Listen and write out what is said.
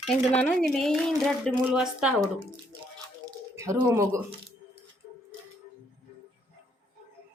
ಎಂಕ್ ನಾನು ಒಂಜಿ ಮೇಯ್ನ್ ರಡ್ಡ್ ಮೂಲು ವಸ್ತ ಆವೊಡು ರೂಮುಗು.